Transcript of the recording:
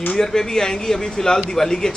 New year पे भी आएंगी, अभी फिलहाल दिवाली की।